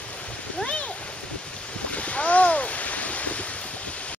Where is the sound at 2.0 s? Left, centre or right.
Left.